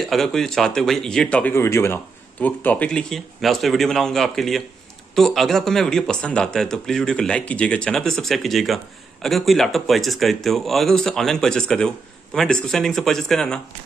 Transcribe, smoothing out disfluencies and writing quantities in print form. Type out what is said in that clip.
अगर कोई चाहते हो भाई ये टॉपिक पर वीडियो बनाओ तो वो टॉपिक लिखिए, मैं उस पर वीडियो बनाऊंगा आपके लिए। तो अगर आपको मेरा वीडियो पसंद आता है तो प्लीज़ वीडियो को लाइक कीजिएगा, चैनल पर सब्सक्राइब कीजिएगा। अगर कोई लैपटॉप परचेस करते हो और अगर उसे ऑनलाइन परचेस कर रहे हो तो मैं डिस्क्रिप्शन लिंक से परचेस करना ना।